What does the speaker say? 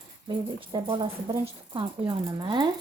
Bu yerda ikkita bolasi birinchi tuqqan quyonimiz.